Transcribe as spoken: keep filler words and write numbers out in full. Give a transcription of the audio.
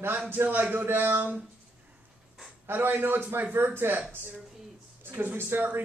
Not until I go down. How do I know it's my vertex? It repeats. It's because we start